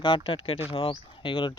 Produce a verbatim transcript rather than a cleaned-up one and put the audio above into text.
কাঠ টাট কেটে সব এগুলো।